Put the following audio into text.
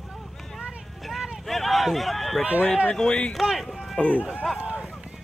Oh, break away, break away. Oh.